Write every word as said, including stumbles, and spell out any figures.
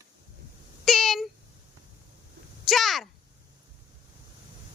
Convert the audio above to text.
तीन, चार.